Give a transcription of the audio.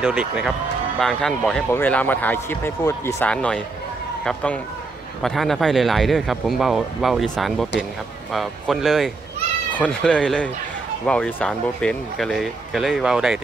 ดรอลิกนะครับ บางท่านบอกให้ผมเวลามาถ่ายคลิปให้พูดอีสานหน่อย ครับต้อง ประทานอภัยหลายๆด้วยครับ ผมเว้าอีสานบ่เป็นครับคนเลย เลยเว้าอีสานบ่เป็นก็เลยเว้าได้